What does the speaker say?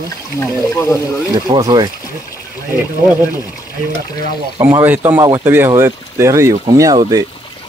No, de pozo es. Vamos a ver si toma agua este viejo de río, con miado de.